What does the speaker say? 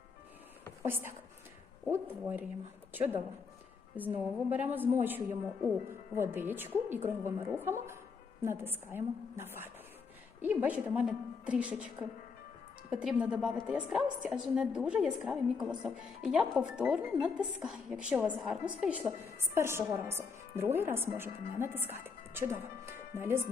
Ось так. Утворюємо. Чудово. Знову беремо, змочуємо у водичку і круговими рухами натискаємо на фарбу. І бачите, у мене трішечки потрібно додати яскравості, адже не дуже яскравий мій колосок. І я повторно натискаю. Якщо у вас гарно вийшло з першого разу, другий раз можете не натискати. Чудово. Далі.